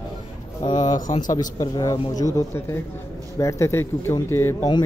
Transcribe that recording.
खान साहब इस पर मौजूद होते थे, बैठते थे, क्योंकि उनके पाँव में।